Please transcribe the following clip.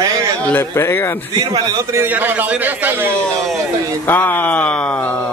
Le pegan. Sírvale el otro día ya regresó. Ah.